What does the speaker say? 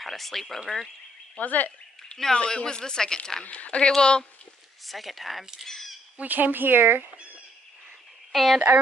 Had a sleepover. Was it? No, it was the second time. Okay, well, second time. We came here and I